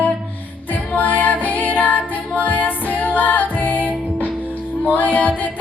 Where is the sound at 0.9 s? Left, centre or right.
Left.